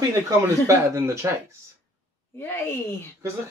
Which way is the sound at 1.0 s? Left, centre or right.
Right.